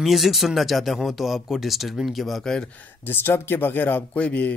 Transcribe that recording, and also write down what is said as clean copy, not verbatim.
Music सुनना चाहते हो तो आपको डिस्टर्ब के बगैर आप कोई भी।